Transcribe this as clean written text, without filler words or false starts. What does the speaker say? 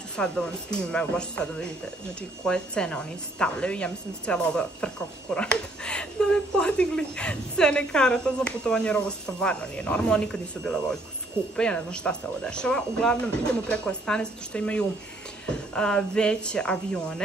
Sad da vam snimim, evo baš sad da vidite, znači koje cene oni stavljaju. Ja mislim da cela ova frka oko korone da bi podigli cene karata za putovanje, jer ovo stvarno nije normalno, nikad nisu bile ovoliko skupe, ja ne znam šta se ovo dešava. Uglavnom, idemo preko Astane zato što imaju veće avione.